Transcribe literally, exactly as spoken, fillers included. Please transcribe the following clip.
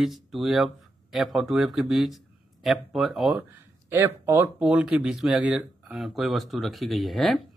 To F, F और to F के बीच, F पर और एफ और पोल के बीच में अगर कोई वस्तु रखी गई है।